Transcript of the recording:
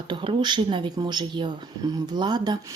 Грошей, навіть може є влада.